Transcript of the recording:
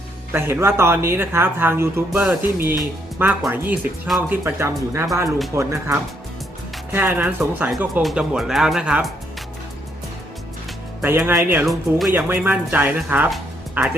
แต่เห็นว่าตอนนี้นะครับทางยูทูบเบอร์ที่มีมากกว่า 20 ช่องที่ประจำอยู่หน้าบ้านลุงพลนะครับ แค่นั้นสงสัยก็คงจะหมดแล้วนะครับ แต่ยังไงเนี่ยลุงภูก็ยังไม่มั่นใจนะครับ อาจจะ